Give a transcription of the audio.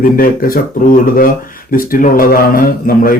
ഇതിന്റെയൊക്കെ ശത്രുത ലിസ്റ്റിലുള്ളതാണ് നമ്മുടെ.